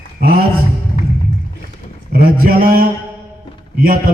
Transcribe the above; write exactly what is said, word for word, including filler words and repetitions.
आज राज्याला या.